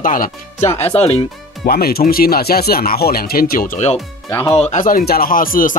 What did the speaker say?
大的。像 S20完美冲新的，现在市场拿货2900左右，然后 S20加的话是。